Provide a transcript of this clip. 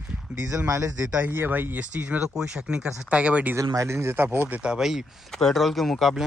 Diesel mileage देता ही है भाई, इस चीज़ में तो कोई शक नहीं कर सकता है कि भाई डीजल माइलेज नहीं देता, बहुत देता है भाई। पेट्रोल के मुकाबले।